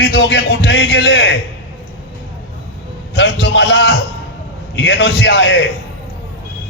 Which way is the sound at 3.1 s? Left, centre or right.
Left.